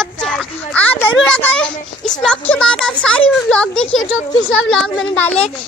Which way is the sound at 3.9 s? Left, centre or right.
Left.